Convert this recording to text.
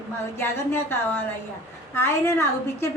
మాకు జగన్నే కావాలయ్యా. ఆయనే నాకు పిచ్చ.